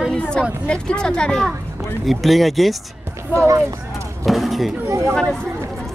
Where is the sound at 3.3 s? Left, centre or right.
Right.